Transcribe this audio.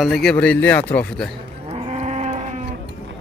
Qalinligi 1.50 atrofida.